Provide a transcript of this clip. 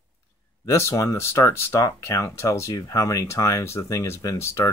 This one, the start-stop count, tells you how many times the thing has been started.